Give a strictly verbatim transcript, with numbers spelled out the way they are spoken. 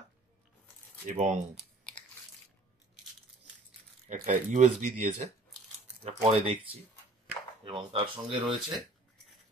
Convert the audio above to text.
এবং একটা ইউএসবি দিয়েছে, এটা পরে দেখছি। এবং তার সঙ্গে রয়েছে।